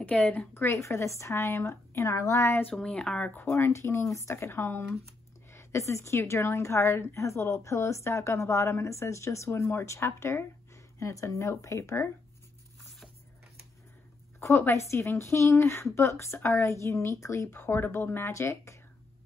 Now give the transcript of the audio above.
Again, great for this time in our lives when we are quarantining, stuck at home. This is cute journaling card. It has a little pillow stack on the bottom and it says just one more chapter, and it's a note paper. Quote by Stephen King, books are a uniquely portable magic.